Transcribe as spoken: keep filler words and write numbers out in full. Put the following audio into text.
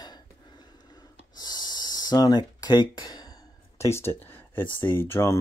Sonicake, taste it. It's the drum.